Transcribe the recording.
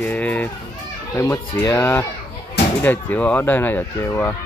Peb muab txiav ib daim txiv ua ob daim no yom, ces uas.